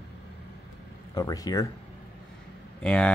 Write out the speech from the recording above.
over here. And